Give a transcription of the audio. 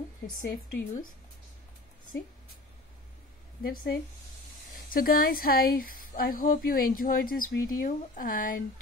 It's safe to use. See, that's it. So guys, I hope you enjoyed this video, and